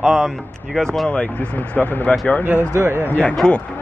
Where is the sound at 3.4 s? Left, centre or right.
Left.